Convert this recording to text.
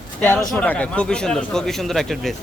1300 টাকা। খুবই সুন্দর, খুবই সুন্দর একটা ড্রেস।